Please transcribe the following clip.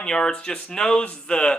Yards, just knows the